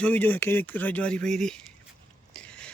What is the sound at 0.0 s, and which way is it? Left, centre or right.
A man's voice, centre.